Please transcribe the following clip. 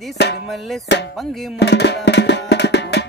సిరిమల్లె సంపంగి మొగ్గలమ్మ.